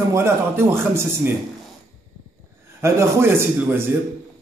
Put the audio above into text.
ولا تعطيوه 5 سنين. هذا خويا سيد الوزير.